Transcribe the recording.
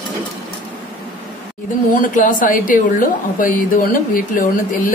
இது 3 கிளாஸ் ஆயிட்டே உள்ளு. அப்போ இது ஒன்று வீட்டில் ஒன்று.